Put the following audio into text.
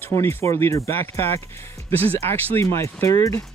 24-liter backpack. This is actually my third